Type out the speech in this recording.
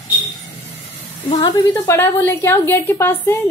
वहां पे भी तो पड़ा है, वो लेके आओ गेट के पास से।